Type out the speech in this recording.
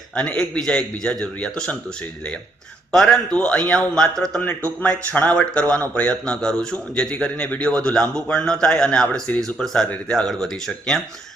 અને એકબીજા એકબીજા જરૂરિયાતો સંતોષી લે. પરંતુ અહીંયા હું માત્ર તમને ટૂંકમાં એક છણાવટ કરવાનો પ્રયત્ન કરું છું, જેથી કરીને વિડીયો વધુ લાંબુ પણ ન થાય અને આપણે સિરીઝ ઉપર સારી રીતે આગળ વધી શકીએ.